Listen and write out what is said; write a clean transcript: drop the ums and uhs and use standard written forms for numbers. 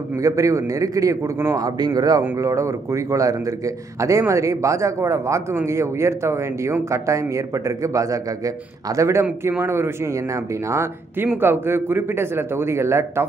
மிகப்பெரிய ஒரு நெருக்கடியை கொடுக்கணும் அப்படிங்கிறது அவங்களோட ஒரு குறிக்கோளாக இருந்திருக்கு. அதே மாதிரி பாஜகவோட வாக்கு வங்கியை உயர்த்த வேண்டியும் கட்டாயம் ஏற்பட்டிருக்கு பாஜகவுக்கு. அதை விட முக்கியமான ஒரு விஷயம் என்ன அப்படின்னா, திமுகவுக்கு குறிப்பிட்ட சில தொகுதிகளில் டஃப்